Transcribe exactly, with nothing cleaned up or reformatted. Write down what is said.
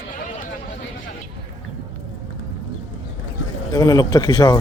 দেখেন লোকটা কি সাহস।